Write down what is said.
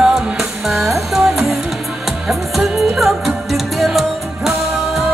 ร้อมกับหมาตัวหนึ่งทำซึ้งพร้อมกับดึงเบียร์ลงคอ